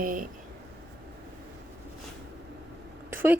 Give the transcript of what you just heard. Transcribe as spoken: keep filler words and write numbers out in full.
투.